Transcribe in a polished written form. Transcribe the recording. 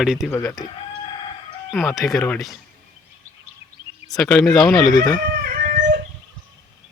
वाडी ती बघा, ती माथेकरवाडी. सकाळी मी जाऊन आलो तिथं.